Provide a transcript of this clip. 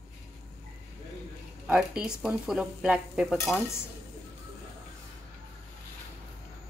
A teaspoonful of black peppercorns.